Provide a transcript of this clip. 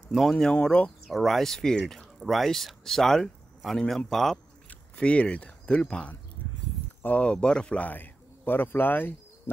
논 영어로 rice field, rice 쌀 아니면 밥, field 들판. Butterfly, butterfly.